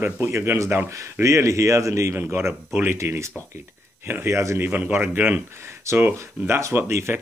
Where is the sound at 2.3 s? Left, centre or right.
Right.